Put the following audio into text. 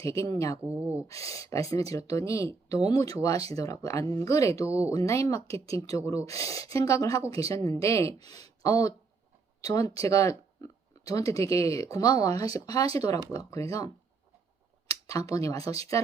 되겠냐고 말씀을 드렸더니 너무 좋아하시더라고요. 안 그래도 온라인 마케팅 쪽으로 생각을 하고 계셨는데, 저한테 되게 고마워하시더라고요. 그래서 다음번에 와서 식사를